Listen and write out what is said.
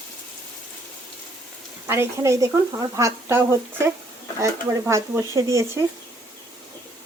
আর এইখানে এই দেখুন আমার ভাতটাও হচ্ছে, একবারে ভাত বসিয়ে দিয়েছি।